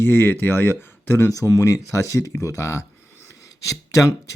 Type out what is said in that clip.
지혜에 대하여 들은 소문이 사실이로다. 10장.